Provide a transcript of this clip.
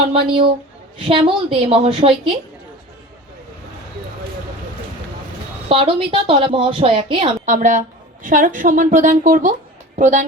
সম্মানীয় শ্যামল দে মহাশয়কে, পারমিতা তলা মহাশয়াকে আমরা স্মারক সম্মান প্রদান করব। প্রদান।